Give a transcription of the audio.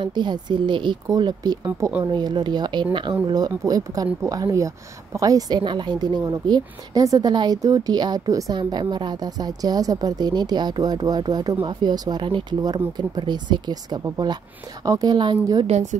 Nanti hasilnya iku lebih empuk ngono ya, Lur, ya, enak ngono lho. Empuknya bukan empuk anu ya, pokoknya enak lah intinya ngono kuwi. Dan setelah itu diaduk sampai merata saja seperti ini, diaduk aduk aduk aduk. Maaf ya, suaranya di luar mungkin berisik ya, gak apa-apa lah. Oke, lanjut. Dan